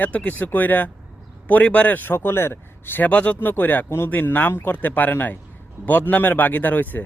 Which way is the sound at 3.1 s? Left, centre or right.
Left.